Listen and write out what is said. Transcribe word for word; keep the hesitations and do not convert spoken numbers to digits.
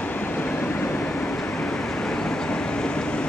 (no speech)